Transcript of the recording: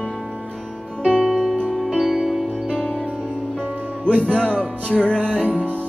Without your eyes.